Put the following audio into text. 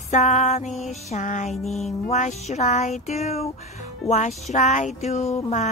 Sun is shining, what should I do? What should I do?